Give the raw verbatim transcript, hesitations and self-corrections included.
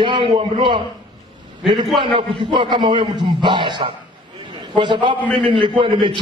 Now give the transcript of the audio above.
Yangu Wambulwa, nilikuwa nakuchukua kama wewe mtu mbaya sana, kwa sababu mimi nilikuwa nime.